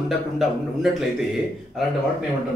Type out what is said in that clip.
ఉండకుండా ఉన్నట్లయితే అలాంటి వాటిని ఏమంటాం?